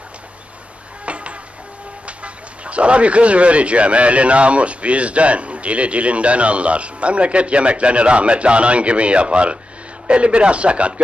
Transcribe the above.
Sana bir kız vereceğim, ehli namus bizden, dili dilinden anlar. Memleket yemeklerini rahmetli anan gibi yapar. Eli biraz sakat.